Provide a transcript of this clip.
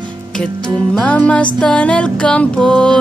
Que tu mamá está en el campo.